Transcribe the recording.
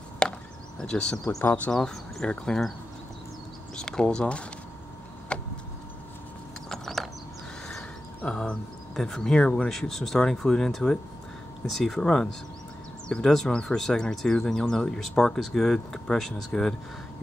That just simply pops off. Air cleaner just pulls off. Then from here, we're going to shoot some starting fluid into it and see if it runs. If it does run for a second or two, then you'll know that your spark is good, compression is good.